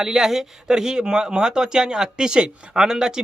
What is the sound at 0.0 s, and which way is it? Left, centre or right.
Speech, centre.